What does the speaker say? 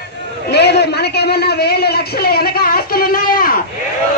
లేదు. మనకేమన్నా వేలు లక్షల వెనక ఆస్తులున్నాయా?